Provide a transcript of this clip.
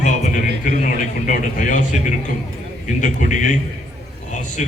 காவலரின் திருநாளை கொண்டாட தயார் செய்திருக்கும் இந்த கொடியை.